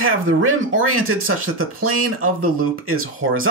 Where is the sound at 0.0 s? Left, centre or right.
Right.